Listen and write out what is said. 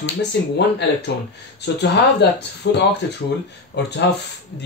We're missing one electron. So to have that full octet rule, or to have